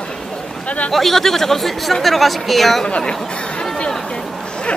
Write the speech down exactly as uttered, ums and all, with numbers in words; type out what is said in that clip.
가자. 어, 이거 들고 잠깐 수- 시상대로 가실게요. 사진 찍어줄게.